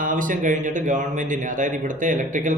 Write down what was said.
ആവശ്യം കഴിഞ്ഞിട്ട് ഗവൺമെന്റിന്, അതായത് ഇവിടുത്തെ ഇലക്ട്രിക്കൽ